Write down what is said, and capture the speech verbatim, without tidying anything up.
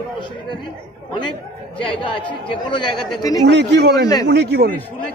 অসুবিধা নেই, অনেক জায়গা আছে, যে কোনো জায়গা থেকে। উনি কি বলেন? উনি কি বলেন? শুনে।